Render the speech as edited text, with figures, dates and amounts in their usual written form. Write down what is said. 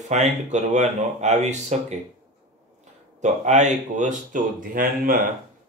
Find કરવાનો આવી શકે. તો આ એક વસ્તુ ધ્યાનમાં.